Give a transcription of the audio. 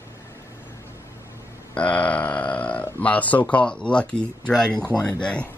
My so-called lucky dragon coin today.